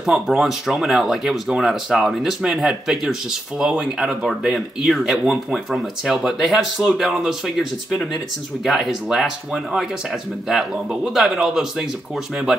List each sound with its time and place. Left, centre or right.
0.0 s speech: centre
8.6 s speech: centre